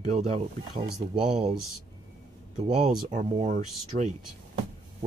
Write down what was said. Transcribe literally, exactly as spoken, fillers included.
Build out because the walls, the walls are more straight.